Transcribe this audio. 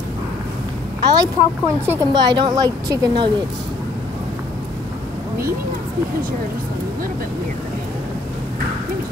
I like popcorn chicken, but I don't like chicken nuggets. Maybe that's because you're just a little bit weird.